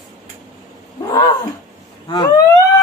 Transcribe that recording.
हाँ।